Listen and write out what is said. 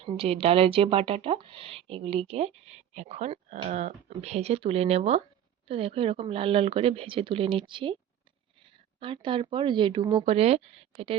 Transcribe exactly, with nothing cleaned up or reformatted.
যে ডালের যে বাটাটা, এগুলিকে এখন ভেজে তুলে নেব। তো দেখো, এরকম লাল লাল করে ভেজে তুলে নিচ্ছি। আর তারপর যে ডুমো করে কেটে।